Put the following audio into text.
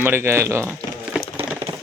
గుమ్మడికాయలు.